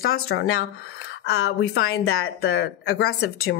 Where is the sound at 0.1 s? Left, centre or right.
Left.